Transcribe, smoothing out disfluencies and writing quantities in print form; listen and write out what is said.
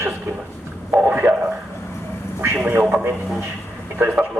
Wszystkim o ofiarach. Musimy je upamiętnić i to jest nasz